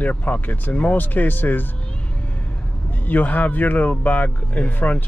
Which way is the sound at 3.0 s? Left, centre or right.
Left.